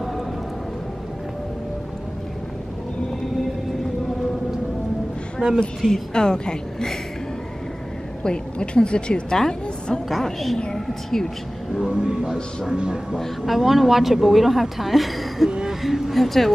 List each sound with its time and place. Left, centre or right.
5.4 s speech: right
5.8 s a woman's voice: centre
6.1 s a woman's voice: centre
8.2 s speech: left
10.0 s a woman's voice: centre
11.7 s speech: centre
13.5 s a woman's voice: centre
15.4 s a sound: centre
15.8 s speech: centre
16.2 s a woman's voice: centre